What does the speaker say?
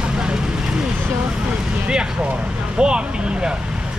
自修室。你也看，破病啦。